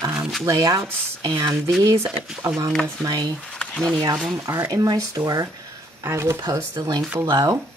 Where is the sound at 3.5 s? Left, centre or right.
Centre.